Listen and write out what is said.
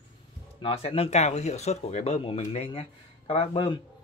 Nó sẽ nâng cao cái hiệu suất của cái bơm của mình lên nhé. Các bác bơm.